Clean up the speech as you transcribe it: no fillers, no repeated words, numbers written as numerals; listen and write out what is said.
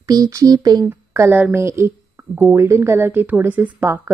पीची pink colour में एक golden colour के थोड़े से स्पार्कल।